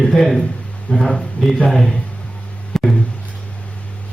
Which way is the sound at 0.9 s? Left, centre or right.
Left.